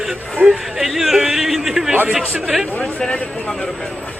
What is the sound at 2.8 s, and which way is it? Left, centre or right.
Speech, left.